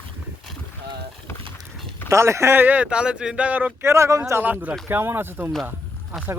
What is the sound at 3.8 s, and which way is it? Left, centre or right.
Speech, right.